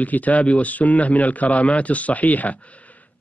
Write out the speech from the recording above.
الكتاب والسنة من الكرامات الصحيحة.